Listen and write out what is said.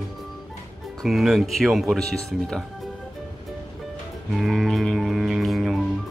긁는 귀여운 버릇이 있습니다.